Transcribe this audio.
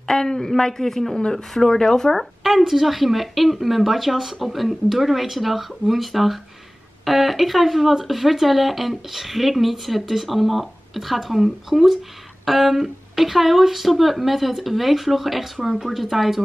En mij kun je vinden onder Floor Delver. En toen zag je me in mijn badjas op een doordeweekse dag, woensdag. Ik ga even wat vertellen en schrik niet. Het is allemaal, het gaat gewoon goed. Ik ga heel even stoppen met het weekvloggen, echt voor een korte tijd hoor.